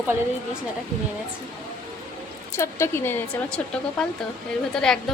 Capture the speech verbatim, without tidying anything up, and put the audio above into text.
গোপালের এই বিছনাটা কিনে এনেছি, ছোট্ট কিনে এনেছি, আমার ছোট্ট গোপাল তো, এর ভেতরে একদম।